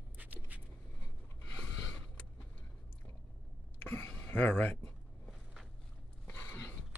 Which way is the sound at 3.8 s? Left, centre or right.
Left.